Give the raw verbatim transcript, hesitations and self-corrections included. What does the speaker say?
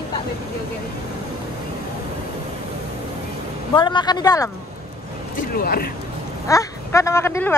Boleh makan di dalam? Di luar. Ah, kau nak makan di luar?